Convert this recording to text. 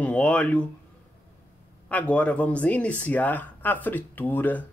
Óleo. Agora vamos iniciar a fritura.